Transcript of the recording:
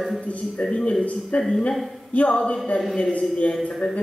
Tutti i cittadini e le cittadine. Io odio il termine resilienza perché